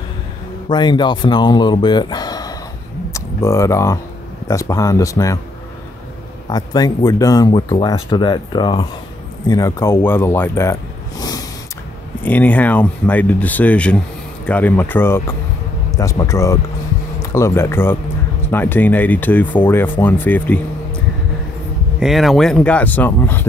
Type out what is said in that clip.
Rained off and on a little bit, but that's behind us now. I think we're done with the last of that, you know, cold weather like that. Anyhow, made the decision, got in my truck. That's my truck. I love that truck. It's 1982 Ford F-150. And I went and got something.